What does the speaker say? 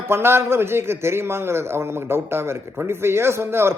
பண்ணாருன்றது விஜய்க்கு தெரியுமாங்கிறது அவர் நமக்கு டவுட்டாகவே இருக்குது. 25 இயர்ஸ் வந்து அவர்.